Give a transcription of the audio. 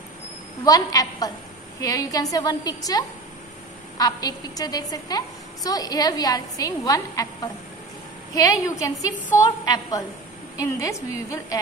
One apple. Here you can say one picture. आप एक picture देख सकते हैं. So here we are saying one apple. Here you can see four apple. In this we will